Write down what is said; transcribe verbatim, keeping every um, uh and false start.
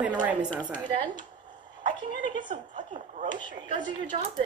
Panoramas outside. You done? I came here to get some fucking groceries. Go do your job then.